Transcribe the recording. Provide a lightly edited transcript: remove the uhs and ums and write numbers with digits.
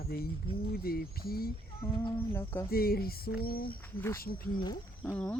Des hiboux, des pies, อ๋อแล้วก็ des hérissons, des champignons. อ๋อ.